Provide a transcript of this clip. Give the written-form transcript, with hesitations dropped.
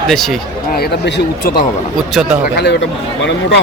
দেশি। হ্যাঁ, এটা বেশি উচ্চতা হবে না। উচ্চতা হবে। খালি ওটা মানে মোটা।